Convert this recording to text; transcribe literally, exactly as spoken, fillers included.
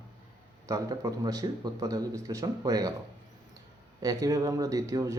তাহলে এটা প্রথম রাশির উৎপাদকের বিশ্লেষণ হয়ে গেল। একইভাবে আমরা দ্বিতীয়।